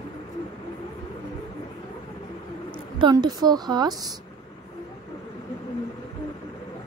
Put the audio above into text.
24 hours.